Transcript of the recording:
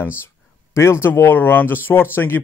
Built a wall around the Svartsengi